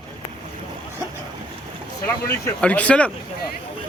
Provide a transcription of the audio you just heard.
Selamünaleyküm. Aleykümselam.